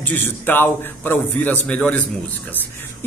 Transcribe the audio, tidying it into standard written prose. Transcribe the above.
Digital para ouvir as melhores músicas.